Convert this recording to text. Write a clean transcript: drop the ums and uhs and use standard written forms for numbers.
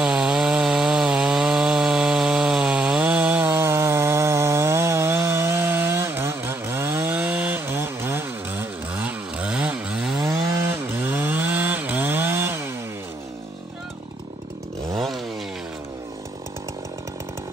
(no speech)